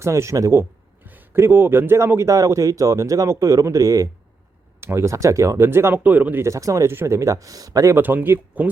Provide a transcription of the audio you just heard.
작성해 주시면 되고, 그리고 면제 과목이다라고 되어 있죠. 면제 과목도 여러분들이 이거 삭제할게요. 면제 과목도 여러분들이 이제 작성을 해주시면 됩니다. 만약에 뭐 전기